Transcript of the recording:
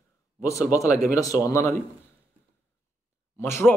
بص البطلة الجميلة الصغننه دي. مشروع.